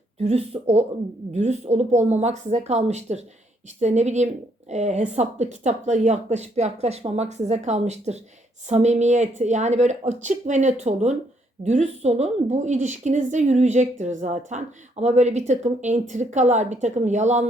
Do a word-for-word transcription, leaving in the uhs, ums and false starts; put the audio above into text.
Dürüst, o, dürüst olup olmamak size kalmıştır. İşte ne bileyim e, hesaplı kitapla yaklaşıp yaklaşmamak size kalmıştır. Samimiyet, yani böyle açık ve net olun, dürüst olun, bu ilişkinizde yürüyecektir zaten. Ama böyle bir takım entrikalar, bir takım yalanlar